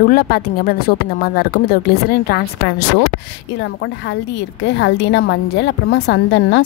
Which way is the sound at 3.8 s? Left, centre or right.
Left.